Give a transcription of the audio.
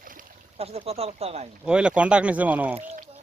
তার সাথে কথাবার্তা নাই। ওইলে কন্টাক্ট নিছে মানুষ।